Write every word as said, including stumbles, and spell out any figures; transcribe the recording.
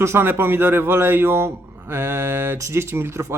Suszone pomidory w oleju, e, trzydzieści mililitrów.